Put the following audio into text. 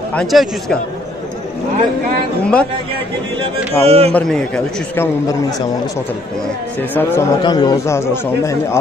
Qancha 300 kam? 11? Ha, 11 ming ekan. 300 kam 11 ming so'mga sotilibdi mana. 300 so'm kam 11,000 so'mda.